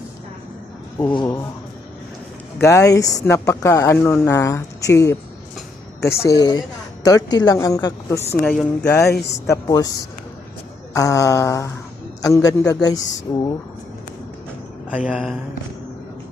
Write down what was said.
Oh. Guys, napaka ano na cheap. Kasi 30 lang ang cactus ngayon, guys. Tapos ang ganda, guys. Oh. Ayan.